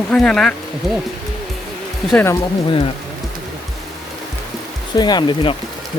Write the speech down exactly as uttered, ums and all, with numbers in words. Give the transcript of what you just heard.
พญานาคโอ้โห ไม่ใช่น้ำโอ้โหพญานาค สวยงามเลยพี่น้อง.